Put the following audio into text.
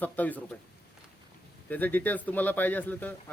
27 रुपये. त्याचे डिटेल्स तुम्हाला पाहिजे असलं तर.